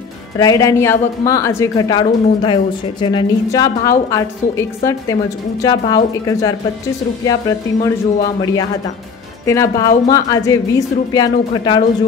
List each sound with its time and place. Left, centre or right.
0.4 s speech: centre
9.5 s speech: centre